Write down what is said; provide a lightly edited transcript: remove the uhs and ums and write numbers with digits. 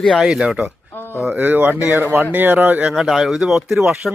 ആയില്ല കേട്ടോ. 1 ഇയർ എങ്ങാണ്ട്. ഇത് ഒത്തിരി വർഷം.